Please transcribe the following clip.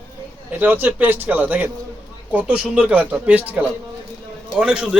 এটা হচ্ছে paste colour, দেখেন কত সুন্দর কালারটা, পেস্ট কালার অনেক সুন্দর।